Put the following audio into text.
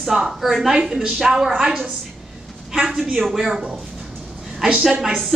Saw or a knife in the shower. I just have to be a werewolf. I shed my